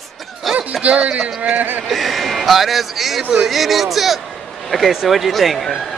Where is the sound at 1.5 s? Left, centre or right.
Right.